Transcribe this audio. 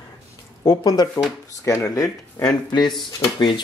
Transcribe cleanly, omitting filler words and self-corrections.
Open the top scanner lid and place a page.